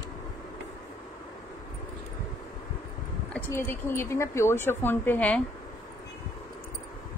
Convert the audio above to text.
अच्छा ये देखें, ये भी ना प्योर शिफॉन पे है।